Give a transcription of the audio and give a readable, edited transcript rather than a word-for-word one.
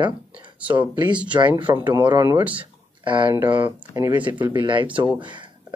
So please join from tomorrow onwards, and anyways it will be live. So.